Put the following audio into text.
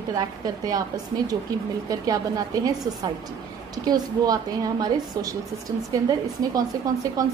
Interact करते हैं आपस में, जो कि मिलकर क्या बनाते हैं, सोसाइटी। ठीक है, वो आते हैं हमारे सोशल सिस्टम्स के अंदर। इसमें कौन से कौन से।